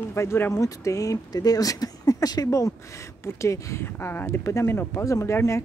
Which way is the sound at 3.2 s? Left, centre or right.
Left.